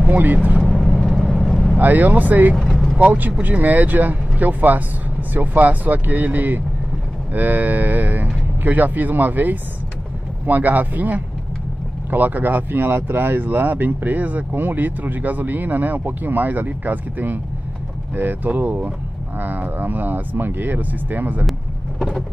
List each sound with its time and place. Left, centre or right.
0.6 s vehicle: centre
1.8 s speech: right
2.5 s vehicle: centre
3.0 s speech: right